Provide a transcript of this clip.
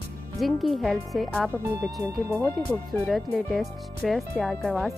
जिनकी हेल्प से आप अपनी बच्चियों के बहुत ही खूबसूरत लेटेस्ट ड्रेस तैयार करवा।